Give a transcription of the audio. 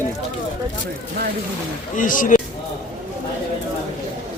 ইস।